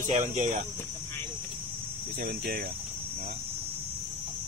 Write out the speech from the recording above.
Xe bên kia kìa. Xe bên kia kìa. Đó.